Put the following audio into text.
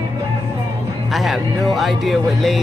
I have no idea what